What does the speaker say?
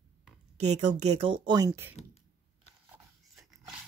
Giggle, giggle, oink.